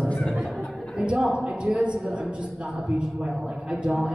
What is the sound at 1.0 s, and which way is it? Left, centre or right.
A man's voice, centre.